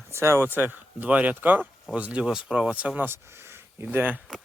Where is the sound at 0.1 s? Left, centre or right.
Right.